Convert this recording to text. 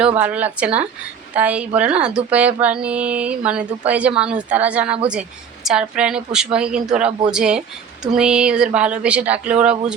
ভালো লাগছে না। তাই বলে না, দুপায়ে প্রাণী মানে দুপায়ে যে মানুষ তারা জানা বোঝে, চার প্রাণী পশু পাখি কিন্তু ওরা বোঝে। তুমি ওদের ভালোবেসে ডাকলে ওরা বুঝবে।